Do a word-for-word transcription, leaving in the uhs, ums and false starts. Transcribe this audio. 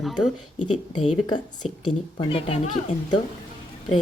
ఇది దైవిక శక్తిని పొందటానికి ఎంతో.